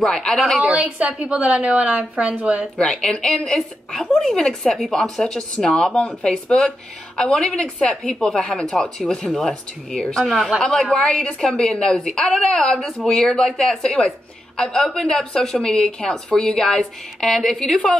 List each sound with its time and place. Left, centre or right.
0.0 s speech: centre
0.6 s a woman's voice: right
2.8 s speech: centre
3.4 s speech: centre
7.9 s a woman's voice: centre